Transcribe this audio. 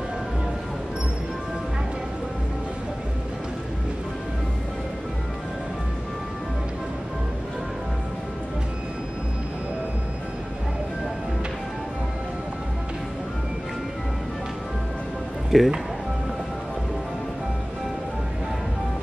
Oke.